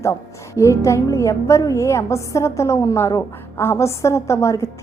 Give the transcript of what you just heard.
ఏ టైంలో ఎవ్వరు ఏ అవసరతలో ఉన్నారో ఆ అవసరత వారికి.